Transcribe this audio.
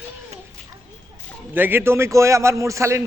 দেখি তুমি কই, আমার মুরসালিন।